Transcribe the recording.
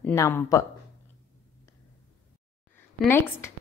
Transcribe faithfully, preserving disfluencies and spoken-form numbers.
number. Next,